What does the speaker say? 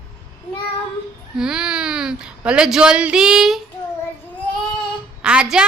বলো জলদি। আজা।